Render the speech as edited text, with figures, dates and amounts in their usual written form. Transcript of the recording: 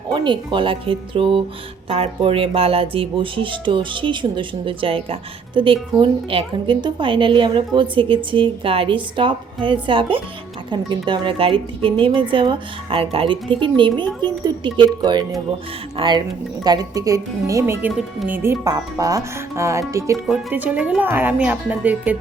অনেক কলাক্ষেত্র, তারপরে বালাজি, বশিষ্ঠ, সেই সুন্দর সুন্দর জায়গা। তো দেখুন এখন কিন্তু ফাইনালি আমরা পৌঁছে গেছি, গাড়ি স্টপ হয়ে যাবে। এখন কিন্তু আমরা গাড়ির থেকে নেমে যাব, আর গাড়ির থেকে নেমেই কিন্তু টিকিট করে নেব। আর গাড়ির থেকে নেমে কিন্তু নিধির পাপা টিকিট করতে চলে গেল, আর আমি আপনাদেরকে